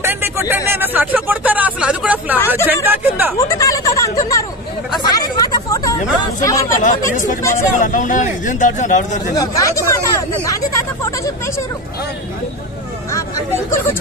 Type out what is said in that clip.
కొట్టండి కొట్టండి అని అసలు అట్లా కొడతారా అసలు? అది కూడా జెండా కింద ఊటకాలతో అంటున్నారు. భారత్ మాత ఫోటో గాంధీ తాత ఫోటో చింపేశారు. పెంకులు.